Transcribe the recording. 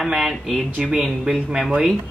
and 8 GB inbuilt memory.